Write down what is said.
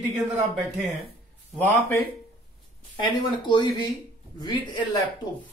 के अंदर आप बैठे हैं, वहां पे एनीवन कोई भी with a laptop.